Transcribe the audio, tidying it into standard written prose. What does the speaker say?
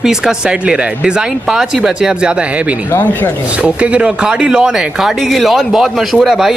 Piece का set ले रहा है। डिजाइन 5 ही बचे हैं, अब ज्यादा है भी नहीं। Long shirt है। ओके, खाड़ी लॉन है, खाड़ी की लॉन बहुत मशहूर है भाई।